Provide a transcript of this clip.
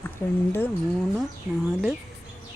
2, 3, 4.